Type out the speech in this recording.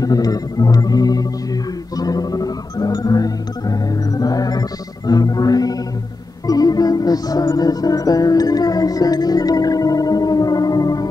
For me to take a break and relax the brain. Even the sun isn't very nice anymore.